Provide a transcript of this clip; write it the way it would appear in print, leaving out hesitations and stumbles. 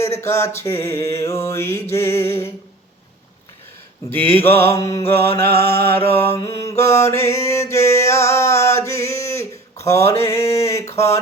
কাছে ওই যে দিগঙ্গনার অঙ্গনে যে আজি ক্ষণে ক্ষণে।